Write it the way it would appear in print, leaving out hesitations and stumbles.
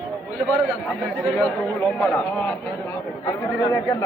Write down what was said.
আপনি সিরিয়াল তো লম্বাটা। আপনি দিলে দেখেন।